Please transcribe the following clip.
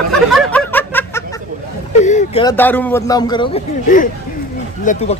कह रहा दारू में बदनाम करोगे। ले तू।